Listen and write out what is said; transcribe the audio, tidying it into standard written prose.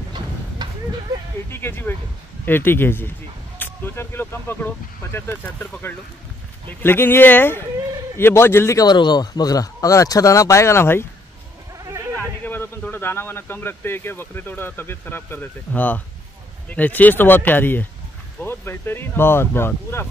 80 kg wait है। 80 kg। जी, 2-4 kilo कम पकड़ो, 75-76 पकड़ लो। लेकिन ये बहुत जल्दी कवर होगा बकरा, अगर अच्छा दाना पाएगा ना भाई। आने के बाद अपन थोड़ा दाना वाना कम रखते हैं कि बकरे थोड़ा तबीयत खराब कर देते हैं। हाँ नहीं, चीज़ तो बहुत प्यारी है, बहुत बेहतरीन, बहुत बहुत। पूरा।